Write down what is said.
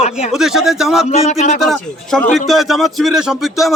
ওদের সাথে জামাত বিএনপি নেতারা সম্পৃক্ত হয়ে, জামাত শিবিরের সম্পৃক্ত হয়ে।